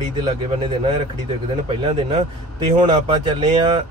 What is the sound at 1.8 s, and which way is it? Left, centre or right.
Speech, centre.